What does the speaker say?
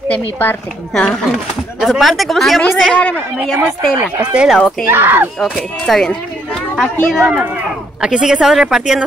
De mi parte. ¿De su parte? ¿Cómo se llama usted? Me llamo Estela. Estela, ok. Ok, está bien. Aquí dámelo. Aquí sí que estamos repartiendo.